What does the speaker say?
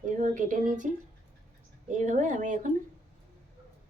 এইভাবে কেটে নিয়েছি। এইভাবে আমি এখন।